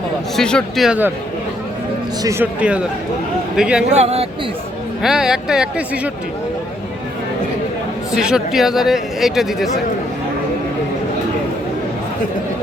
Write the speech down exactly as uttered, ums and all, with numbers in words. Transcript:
ছেষট্টি হাজার, ছেষট্টি হাজার। দেখি আঙ্কেল। এক পিস। হ্যাঁ, একটা একটাই ছেষট্টি, ছেষট্টি হাজারে এইটা দিতেছে।